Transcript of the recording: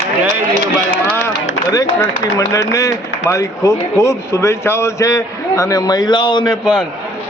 જય વીરબાઈ માં. દરેક ટ્રસ્ટી મંડળને મારી ખૂબ ખૂબ શુભેચ્છાઓ છે અને મહિલાઓને પણ.